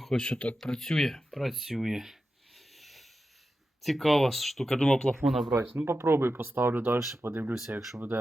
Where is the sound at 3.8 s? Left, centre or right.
Centre.